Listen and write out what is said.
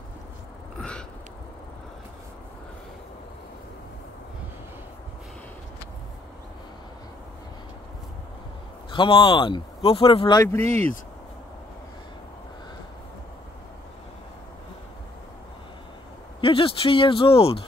Come on, go for a fly, please. You're just 3 years old.